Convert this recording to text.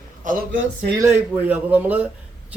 അതൊക്കെ സെയിലായി പോയി. അപ്പോൾ നമ്മൾ